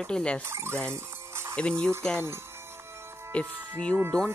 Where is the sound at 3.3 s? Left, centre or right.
Centre.